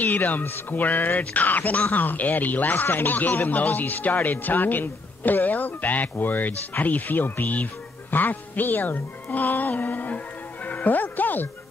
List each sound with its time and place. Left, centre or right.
0.0 s speech: left